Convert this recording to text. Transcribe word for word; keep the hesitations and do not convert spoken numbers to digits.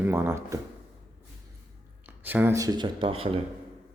Manatdır. Sənəd şirkət daxili.